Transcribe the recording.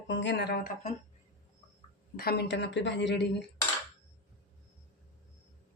घेणार आहोत आपण. 10 मिनिटांना आपली भाजी रेडी होईल.